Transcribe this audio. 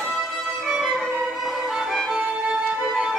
(no speech)